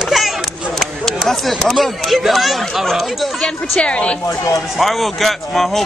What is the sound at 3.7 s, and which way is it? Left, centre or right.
Speech, left.